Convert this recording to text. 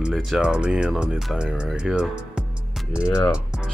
Let y'all in on this thing right here. Yeah.